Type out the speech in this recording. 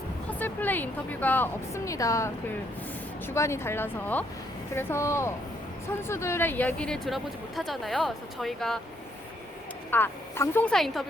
허슬플레이 인터뷰가 없습니다. 그 주관이 달라서. 그래서 선수들의 이야기를 들어보지 못하잖아요. 그래서 저희가 방송사 인터뷰.